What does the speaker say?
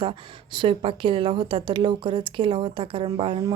स्वयंपाक केलेला होता, तर लवकरच केला होता, कारण बाळण.